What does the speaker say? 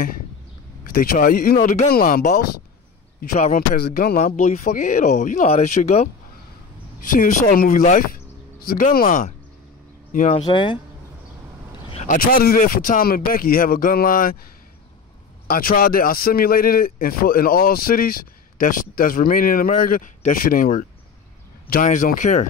If they try, you know the gun line, boss. You try to run past the gun line, blow your fucking head off. You know how that shit go. You saw the movie Life. It's the gun line. You know what I'm saying? I tried to do that for Tom and Becky, have a gun line. I tried that. I simulated it in all cities that's remaining in America. That shit ain't work. Giants don't care.